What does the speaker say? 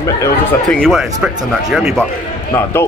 It was just a thing. You weren't expecting that, do you get me? But nah, dope.